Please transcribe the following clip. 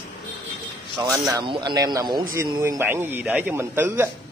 Còn anh em nào muốn zin nguyên bản gì để cho mình tứ á.